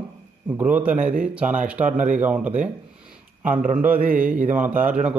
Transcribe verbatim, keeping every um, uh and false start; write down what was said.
Growth అనేది చాలా ఎక్స్ట్రాడినరీగా ఉంటుంది. అండ్ రెండోది, ఇది మనం తయారు చేయడం.